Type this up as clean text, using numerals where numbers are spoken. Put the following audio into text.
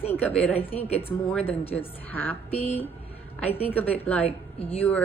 Think of it, I think it's more than just happy. I think of it like you're